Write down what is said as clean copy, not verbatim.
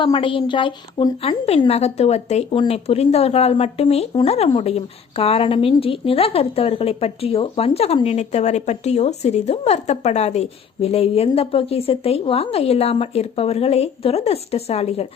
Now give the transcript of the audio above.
அடைகின்றாய்? உன் அன்பின் மகத்துவத்தை உன்னை புரிந்தவர்களால் மட்டுமே உணர முடியும். காரணமின்றி நிராகரித்தவர்களை பற்றியோ வஞ்சகம் நினைத்தவரை பற்றியோ சிறிதும் வருத்தப்படாதே. விலை உயர்ந்த பொக்கிஷத்தை வாங்க இயலாமல் இருப்பவர்களே துரதிருஷ்டசாலிகள்.